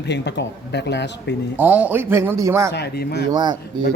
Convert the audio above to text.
เพลงประกอบ Backlash ปีนี้ อ๋อเอ้ยเพลงนั้นดีมาก ใช่ดีมาก ดีมากดี